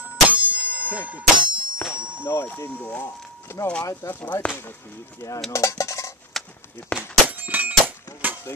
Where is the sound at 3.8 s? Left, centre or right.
Left.